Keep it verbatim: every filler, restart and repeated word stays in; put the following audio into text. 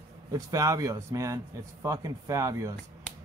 It's fabulous, man. It's fucking fabulous.